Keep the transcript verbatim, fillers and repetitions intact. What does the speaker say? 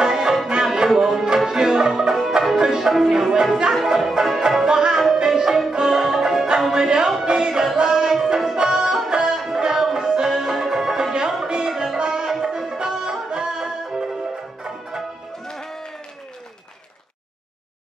Now you won't judge yours, 'cause you know exactly what I'm fishing for. And we don't need a license for that, no sir. We don't need a license for that.